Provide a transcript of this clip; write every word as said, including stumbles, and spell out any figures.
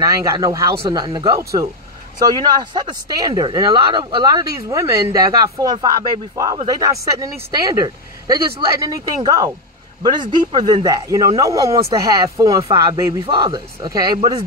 I ain't got no house or nothing to go to. So, you know, I set a standard. And a lot of a lot of these women that got four and five baby fathers, they not setting any standard. They just letting anything go. But it's deeper than that. You know, no one wants to have four and five baby fathers, okay? But it's